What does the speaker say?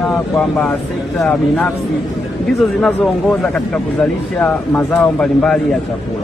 Kwamba sekta binafsi ndizo zinazoongoza katika kuzalisha mazao mbalimbali ya chakula.